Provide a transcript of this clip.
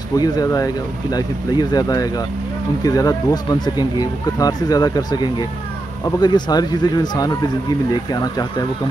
Exposure ज़्यादा आएगा, उनकी लाइफ में प्लेजर ज़्यादा आएगा, उनके ज़्यादा दोस्त बन सकेंगे, वो कथारसिस ज़्यादा कर सकेंगे। अब अगर ये सारी चीज़ें जो इंसान अपनी ज़िंदगी में लेके आना चाहता है वो कम।